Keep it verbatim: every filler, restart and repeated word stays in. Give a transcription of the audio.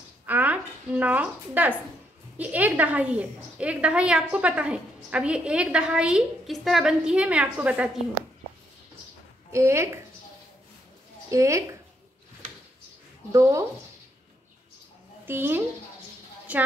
आठ, नौ, दस। ये एक दहाई है। एक दहाई आपको पता है। अब ये एक दहाई किस तरह बनती है मैं आपको बताती हूँ। एक, एक, दो, तीन, चार।